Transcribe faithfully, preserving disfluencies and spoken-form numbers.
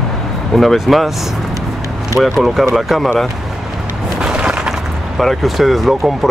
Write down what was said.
Una vez más, voy a colocar la cámara para que ustedes lo comprueben.